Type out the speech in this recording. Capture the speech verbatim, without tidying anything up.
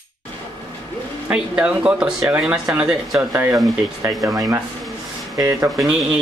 はい、ダウンコート仕上がりましたので、状態を見ていきたいと思います。えー、特に。